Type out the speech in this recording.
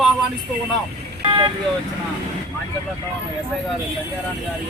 ఆహ్వానిస్తూ ఉన్నాం. వచ్చిన మాచర్ల టౌన్ ఎస్ఐ గారు సంజయరాణి గారి.